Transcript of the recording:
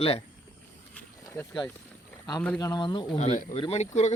അല്ലേ? Yes guys, ആമ്പൽ കാണാൻ വന്നു. അതെ, ഒരു മണിക്കൂറൊക്കെ.